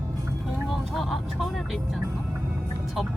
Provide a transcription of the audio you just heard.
봄봄 서울에도 있지 않나?